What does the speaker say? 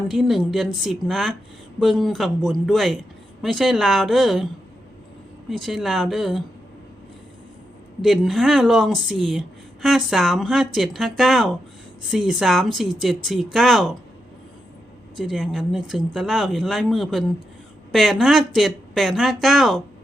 ที่ 1 เดือน 10นะ เบิ้งข้างบนด้วย ไม่ใช่ลาวเด้อ ไม่ใช่ลาวเด้อ เด่น5รอง4 53 57 59 43 47 49เจ๊แดงกันนึกถึงตะเล่าเห็นลายมือเพิ่น857 859